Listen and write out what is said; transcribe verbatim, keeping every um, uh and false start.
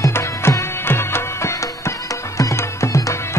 (no speech)